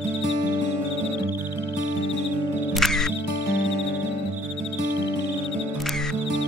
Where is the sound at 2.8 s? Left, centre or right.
Centre.